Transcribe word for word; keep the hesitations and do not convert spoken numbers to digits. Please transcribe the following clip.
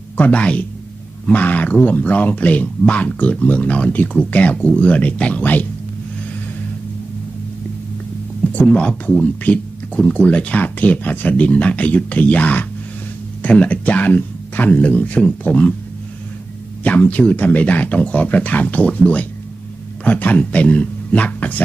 ก็ได้ มาร่วมร้องเพลงบ้านเกิดเมืองนอนที่ครูแก้วครูเอื้อได้แต่งไว้ คุณหมอภูลพิษคุณกุลชาติเทพหัสดินณอยุธยา ท่านอาจารย์ท่านหนึ่งซึ่งผม จำชื่อท่านไม่ได้ต้องขอประทานโทษด้วย เพราะท่านเป็นนักอักษ